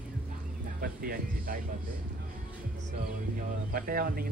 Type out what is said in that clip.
35 தாய் பாத்து. ஸோ இங்கே பட்டையாக வந்தீங்கன்னா.